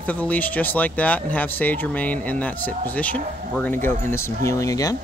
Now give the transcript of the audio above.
Of the leash just like that and have Sage remain in that sit position. We're going to go into some heeling again.